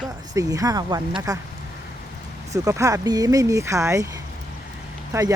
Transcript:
ก็4-5 วันนะคะ สุขภาพดีไม่มีขาย ถ้าอยาก